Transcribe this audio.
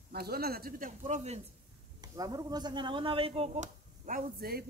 Mazviona zvatiri kuita kuprovince, vamuri kunosanganawo navo ikoko, vaudzei.